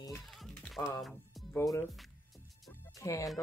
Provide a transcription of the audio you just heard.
Votive candle.